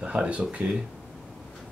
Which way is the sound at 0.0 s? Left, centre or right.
Right.